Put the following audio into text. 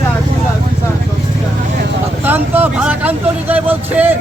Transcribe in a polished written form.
অত্যন্ত ভারাক্রান্ত হৃদয় বলছে।